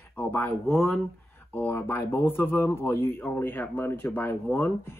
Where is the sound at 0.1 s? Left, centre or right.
Left.